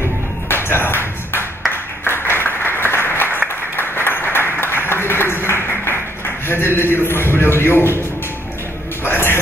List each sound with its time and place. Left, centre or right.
0.5 s music: left
1.7 s applause: left
6.4 s a man's voice: left
9.0 s music: left